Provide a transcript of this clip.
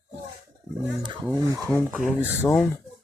Home, Clovis Zone.